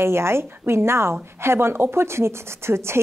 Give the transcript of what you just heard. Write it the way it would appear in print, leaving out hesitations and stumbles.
AI, we now have an opportunity to